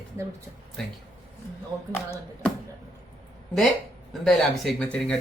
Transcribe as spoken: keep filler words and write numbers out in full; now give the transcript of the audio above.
ഇതാ പിടിച്ചോ. Thank you. ഓൾക്ക് നിങ്ങളെ കണ്ടിട്ടാണ്. ദേ, എന്തായാലും അഭിഷേക് ബച്ചനും.